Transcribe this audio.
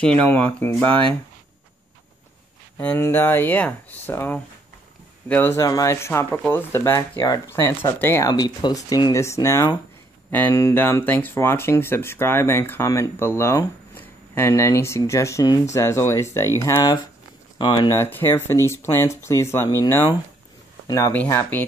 Chino walking by. And yeah, so those are my tropicals, the backyard plants update. I'll be posting this now. And thanks for watching. Subscribe and comment below. And any suggestions, as always, that you have on care for these plants, please let me know. And I'll be happy.